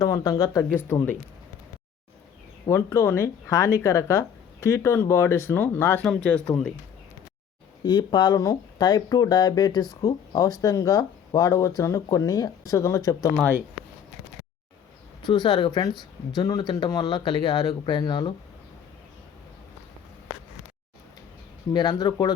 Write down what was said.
సమర్థవంతంగా తగ్గిస్తుంది. ఒంట్లోని హానికారక కీటోన్ బాడీస్ను నాశనం చేస్తుంది. ఈ పాలను టైప్ 2 డయాబెటీస్కు ఔషధంగా వాడవచ్చునని కొన్ని పరిశోధనలు చెప్తున్నాయి. చూసారుగా ఫ్రెండ్స్, జున్నును తినటం వల్ల కలిగే ఆరోగ్య ప్రయోజనాలు. మీరందరూ కూడా.